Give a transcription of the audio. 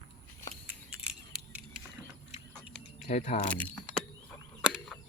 ใช้ถ่าน